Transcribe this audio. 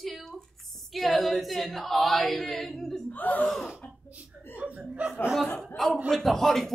To Skeleton Island. We must out with the haughty.